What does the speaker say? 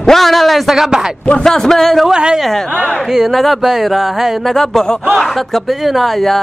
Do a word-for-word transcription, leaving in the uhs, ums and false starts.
Waana la ysaga baxay. War saas mahayna, waxay ahayd kii naga bayraahay naga baxo dadka bi'inaya.